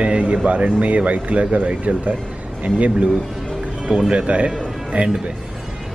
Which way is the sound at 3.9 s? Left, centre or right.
Right.